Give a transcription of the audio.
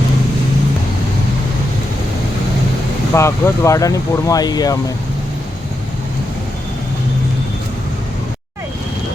ભાગવત વાડાની પોળમાં આવી ગયા અમે.